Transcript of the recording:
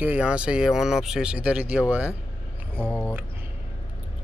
यहाँ से ये on off switch इधर ही दिया हुआ है और।